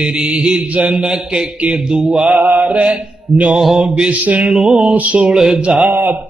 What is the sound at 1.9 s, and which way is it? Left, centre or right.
Mantra, centre.